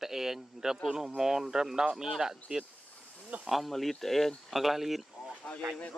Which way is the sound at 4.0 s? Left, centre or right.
Centre.